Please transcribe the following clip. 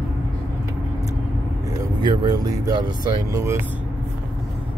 Yeah, we get ready to leave out of St. Louis.